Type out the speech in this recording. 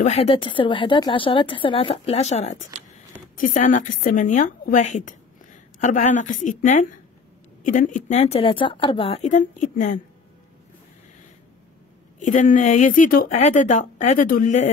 الوحدات تحت الوحدات، العشرات تحت العشرات. 9 ناقص 8 1، 4 ناقص 2، إذا 2 3 4، إذا 2. إذا يزيد عدد.